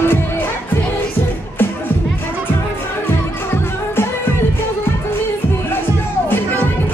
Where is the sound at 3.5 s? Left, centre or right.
Left.